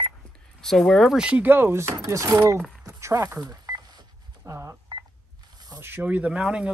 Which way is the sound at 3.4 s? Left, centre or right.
Right.